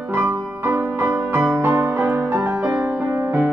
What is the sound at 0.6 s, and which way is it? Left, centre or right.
Music, right.